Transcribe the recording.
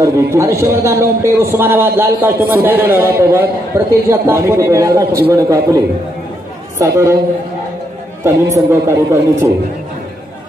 हर्षवर्धन लोमटे उस्मानाबाद लाल costume Sudhir नाना पवार, प्रतीक जगताप पुणे निळा costume. जीवन कापले, सातारा तालीम संघ कार्यकारिणीचे.